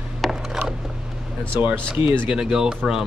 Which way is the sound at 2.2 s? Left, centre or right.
Centre.